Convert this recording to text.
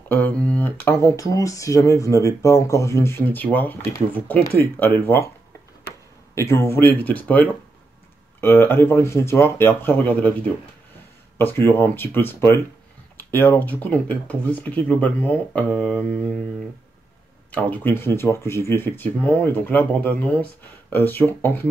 Avant tout, si jamais vous n'avez pas encore vu Infinity War et que vous comptez aller le voir, et que vous voulez éviter le spoil, allez voir Infinity War et après regardez la vidéo. Parce qu'il y aura un petit peu de spoil. Et alors du coup, donc, pour vous expliquer globalement, alors du coup Infinity War que j'ai vu effectivement, et donc la bande-annonce sur Ant-Man.